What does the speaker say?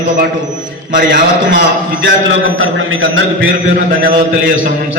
పాటు మరి యావత్తు మా విద్యార్థి లోకం తరఫున మీకు అందరికీ పేరు పేరున ధన్యవాదాలు తెలియజేస్తున్నాం సార్.